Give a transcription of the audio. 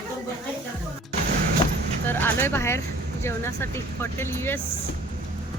तर आलोय बाहेर जेवणासाठी, हॉटेल US.